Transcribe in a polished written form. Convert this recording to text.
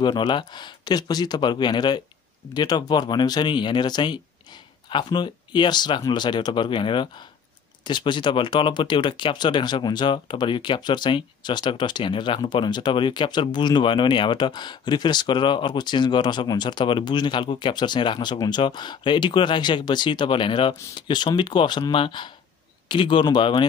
गर्नुहोला। त्यसपछि तपाईँहरूको यहाँनिर date of birth भनेको छ नि, यहाँनिर चाहिँ आफ्नो इयर्स राख्नु होला साथीहरू तपाईँहरूको यहाँनिर। त्यसपछि तपाईँहरूले तलपट्टि एउटा क्याप्चर देख्न सक्नुहुन्छ। तपाईँहरू यो क्याप्चर चाहिँ जस्ताको तस्तै यहाँनिर राख्नुपर्ने हुन्छ। तपाईँहरू यो क्याप्चर बुझ्नु भएन भने यहाँबाट रिफ्रेस गरेर अर्को चेन्ज गर्न सक्नुहुन्छ। तपाईँहरूले बुझ्ने खालको क्याप्चर चाहिँ राख्न सक्नुहुन्छ। र यति कुरा राखिसकेपछि तपाईँहरूले यहाँनिर यो सबमिटको अप्सनमा क्लिक गर्नुभयो भने।